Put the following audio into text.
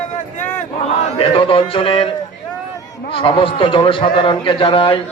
এতদ অঞ্চলের সমস্ত জনসাধারণকে জানাই।